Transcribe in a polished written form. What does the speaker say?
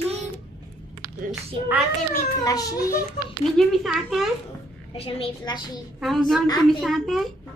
Si ate may plushie. Did you miss ate? Kasi may plushie. Are you going to miss ate?